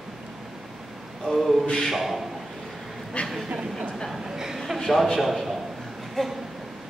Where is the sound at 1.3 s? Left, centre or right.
Centre.